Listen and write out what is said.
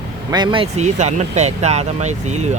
ไม่สีสันมันแปลกตาทำไมสีเหลือง